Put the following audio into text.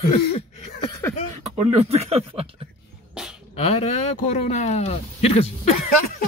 ቆሌውን ትከፋለህ። አረ ኮሮና ሂድ ከዚህ።